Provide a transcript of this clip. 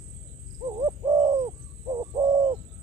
(no speech)